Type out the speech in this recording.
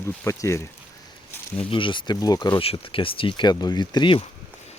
Будуть потери. Не дуже стебло, коротше, таке стійке до вітрів.